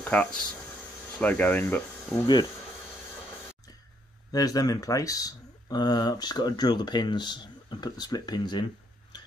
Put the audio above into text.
Cuts, slow going, but all good. There's them in place. I've just got to drill the pins and put the split pins in.